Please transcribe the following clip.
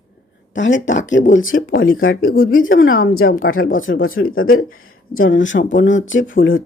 তাহলে তাকে বলছে পলিকার্পিক উদ্ভিদ। যেমন আম, জাম, কাঁঠাল বছর বছরই তাদের জনন সম্পন্ন হচ্ছে, ফুল হচ্ছে।